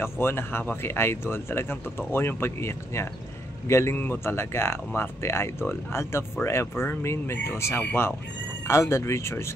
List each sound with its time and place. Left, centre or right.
0.0 s speech: left
4.0 s speech: left
8.6 s speech: left